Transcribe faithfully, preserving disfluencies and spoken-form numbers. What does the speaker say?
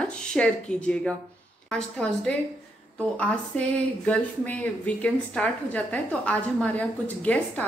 Share कीजिएगा। आज Thursday, तो आज से गल्फ में वीकेंड स्टार्ट हो जाता है, तो आज हमारे यहाँ कुछ गेस्ट आ